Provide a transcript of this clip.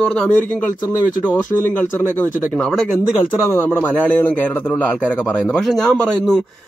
പറഞ്ഞാൽ അമേരിക്കൻ കൾച്ചറിനെ വെച്ചിട്ട് ഓസ്ട്രേലിയൻ കൾച്ചറിനെയൊക്കെ വെച്ചിട്ടൊക്കെയാണ്. അവിടെയൊക്കെ എന്ത് കൾച്ചറാണ് നമ്മുടെ മലയാളികളും കേരളത്തിലുള്ള ആൾക്കാരൊക്കെ പറയുന്നത്. പക്ഷെ ഞാൻ പറയുന്നു,